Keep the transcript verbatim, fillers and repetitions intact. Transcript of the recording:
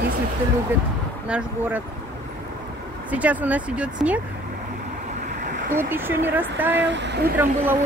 Если кто любит наш город. Сейчас у нас идет снег. Тут еще не растаял. Утром было.